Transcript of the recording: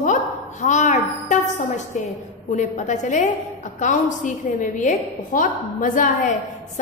बहुत hard, tough समझते हैं। उन्हें पता चले अकाउंट सीखने में भी एक बहुत मजा है।